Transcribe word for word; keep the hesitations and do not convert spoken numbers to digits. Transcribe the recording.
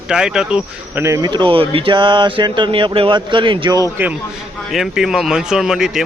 Tight હતું. અને મિત્રો, બીજા સેન્ટરની આપણે વાત કરીને, જો કે એમપીમાં મંદસોર મંડી.